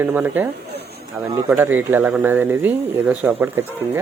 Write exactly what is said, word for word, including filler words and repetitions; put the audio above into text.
మనకి. అవన్నీ కూడా రేట్లు ఎలా ఉన్నది అనేది ఏదో షాప్ కూడా ఖచ్చితంగా.